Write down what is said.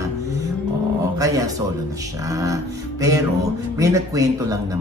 Oo, kaya solo na siya. Pero may nagkwento lang naman.